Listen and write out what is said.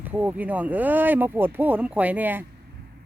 โพพี่น้องเอ้ยมาโพดโพน้ำข่อยเนี่ย